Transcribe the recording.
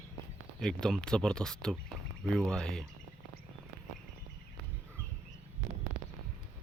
एकदम जबरदस्त व्ह्यू आहे.